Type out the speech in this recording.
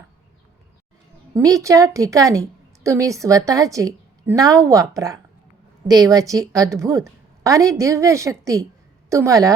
मीच्या ठिकाणी तुम्ही स्वतःचे नाव वापरा. देवाची अद्भुत आणि दिव्य शक्ती तुम्हाला.